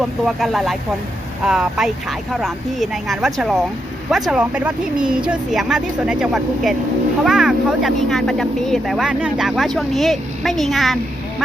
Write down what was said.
วมตัวกันหลาย ๆ คน ไปขายข้าวหลามที่ในงานวัดฉลอง วัดฉลองเป็นวัดที่มีชื่อเสียงมากที่สุดในจังหวัดภูเก็ต เพราะว่าเขาจะมีงานประจำปี แต่ว่าเนื่องจากว่าช่วงนี้ไม่มีงาน